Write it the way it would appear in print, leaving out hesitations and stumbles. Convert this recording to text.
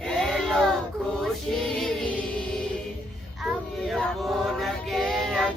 এলো খুশির ঈদ, তুমি আপনাকে।